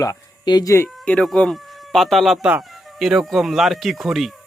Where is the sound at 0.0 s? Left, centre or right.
Left.